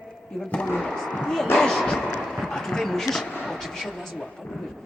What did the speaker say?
I ewentualnie raz. Nie, leżysz. A tutaj musisz oczywiście od razu łapać. Bo wiesz,